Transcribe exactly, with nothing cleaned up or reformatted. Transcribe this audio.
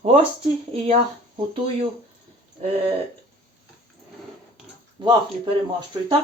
Гості, і я готую е, вафлі перемащую. Так.